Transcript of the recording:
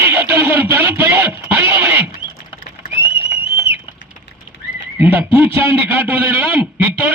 ஒரு பெரும் பெயர் அன்புமணி. இந்த பூச்சாண்டி காட்டுவதெல்லாம் இத்தோடு.